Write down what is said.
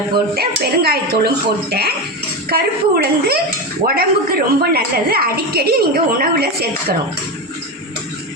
போட்டேன், பெருங்காயத்தூளும் போட்டேன். கருப்பு உளுந்து உடம்புக்கு ரொம்ப நல்லது. அடிக்கடி நீங்கள் உணவில் சேர்த்துக்கணும்.